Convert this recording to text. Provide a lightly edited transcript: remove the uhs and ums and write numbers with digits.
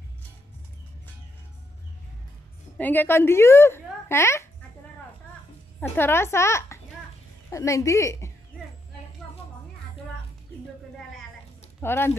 Enggak kondi yu? Hah? Ada rasa. Nang ndi? Ora.